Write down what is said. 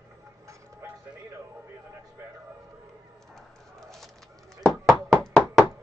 Mike Zunino will be the next batter.